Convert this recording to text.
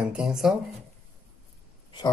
Tinza.